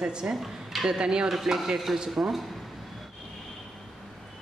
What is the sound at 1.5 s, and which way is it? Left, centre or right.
Speech, centre.